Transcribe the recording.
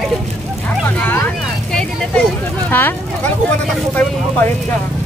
Ha? Akala ko ba natakbo tayo, magbabayad ka?